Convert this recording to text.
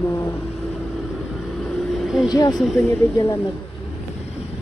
Takže ja som to nevedela natočiť.